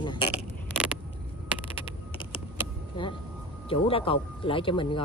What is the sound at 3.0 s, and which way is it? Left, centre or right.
Speech, centre.